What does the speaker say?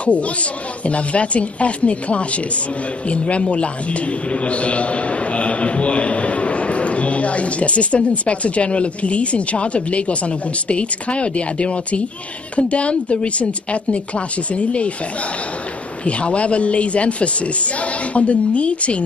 Cause in averting ethnic clashes in Remoland. The Assistant Inspector General of Police in charge of Lagos and Ogun State, Kayode Aderanti, condemned the recent ethnic clashes in Ile-Ife. He, however, lays emphasis on the need to